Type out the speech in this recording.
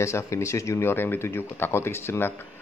Biasa Vinicius Junior yang dituju kotak-kotik sejenak.